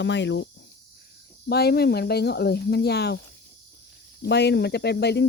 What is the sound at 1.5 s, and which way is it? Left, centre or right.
Speech, left.